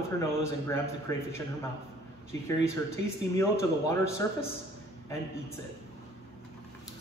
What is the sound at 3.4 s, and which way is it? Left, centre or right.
Speech, centre.